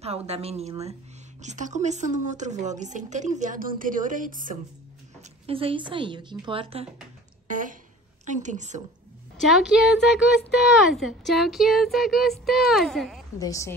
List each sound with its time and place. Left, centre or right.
0.3 s a woman's voice: right
5.5 s a woman's voice: right
7.4 s speech: right
9.4 s a woman's voice: centre
13.4 s a woman's voice: centre